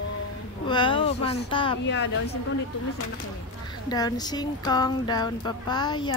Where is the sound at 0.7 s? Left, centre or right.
Centre.